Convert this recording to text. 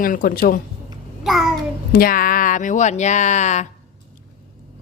เงินขนส่ง อย่าไม่อ้วนอย่า